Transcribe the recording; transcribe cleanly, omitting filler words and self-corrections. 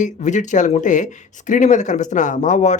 Visit చేయాలనుకుంటే screen మీద కనిపిస్తున్న మా వాట్సాప్.